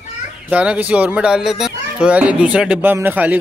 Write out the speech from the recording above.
दाना किसी और में डाल लेते हैं। तो यार ये दूसरा डिब्बा हमने खाली।